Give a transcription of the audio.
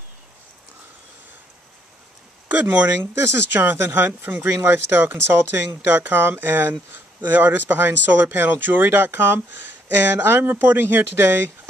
Good morning. This is Jonathan Hunt from greenlifestyleconsulting.com and the artist behind solarpaneljewelry.com, and I'm reporting here today